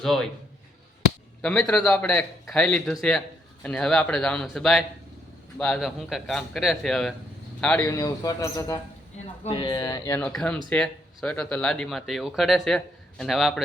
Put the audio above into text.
જોઈ. તો મિત્રો, તો આપણે ખાઈ લીધું છે અને હવે આપણે જવાનું છે બાય. બા તો હું કાંઈ કામ કરે છે. હવે સાડીઓને એવું સોટાડતા હતા, તે એનો ગમ છે સોટો તો લાદીમાં તે ઉખડે છે અને હવે આપણે.